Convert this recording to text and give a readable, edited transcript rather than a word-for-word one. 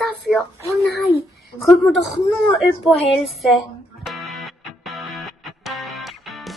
Dafür? Oh nein, könnte mir doch nur jemand helfen.